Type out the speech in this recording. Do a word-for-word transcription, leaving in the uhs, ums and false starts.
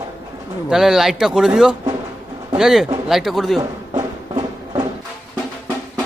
তাহলে লাইটটা করে দিও, ঠিক আছে? লাইটটা করে দিও।